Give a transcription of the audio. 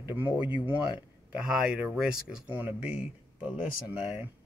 The more you want, the higher the risk is going to be. But listen, man.